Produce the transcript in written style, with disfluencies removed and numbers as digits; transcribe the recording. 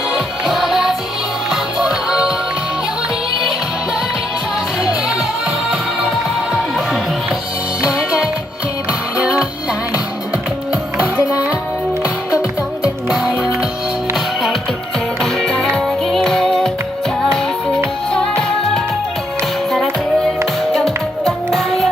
변하지 않도록 영원히 널 비춰줄게. 내가 약해 보였나요? 언제나 걱정됐나요? 달빛에 반짝이는 저 이슬처럼 사라질 것만 같나요?